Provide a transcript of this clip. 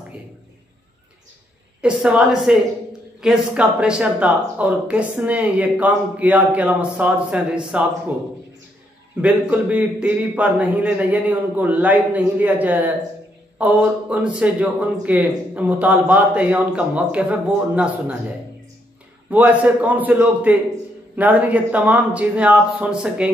के। इस हवाले से किसका प्रेशर था और किसने ये काम किया कि अल्लामा साद हुसैन रिज़वी साहब को बिल्कुल भी टीवी पर नहीं लेना, यानी उनको लाइव नहीं लिया जाए और उनसे जो उनके मुतालबात है या उनका मौक़िफ़ है वो ना सुना जाए। वो ऐसे कौन से लोग थे? नाज़रीन, ये तमाम चीज़ें आप सुन सकेंगे।